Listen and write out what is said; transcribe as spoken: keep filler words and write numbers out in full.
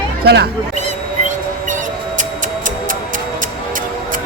चला.